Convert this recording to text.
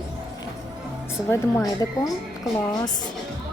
З ведмедиком. Клас.